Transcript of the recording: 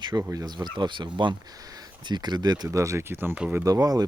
Чого я звертався в банк, ті кредити, навіть які там повидавали.